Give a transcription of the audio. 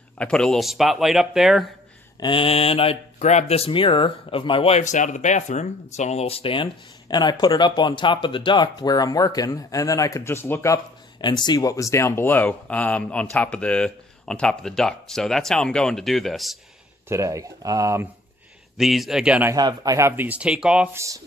I put a little spotlight up there, and I grabbed this mirror of my wife's out of the bathroom. It's on a little stand, and I put it up on top of the duct where I'm working, and then I could just look up and see what was down below on top of the duct. So that's how I'm going to do this today. These, again, I have these takeoffs.